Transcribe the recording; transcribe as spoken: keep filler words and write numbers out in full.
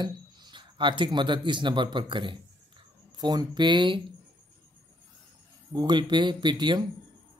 आर्थिक मदद इस नंबर पर करें, फ़ोन पे, गूगल पे, पेटीएम।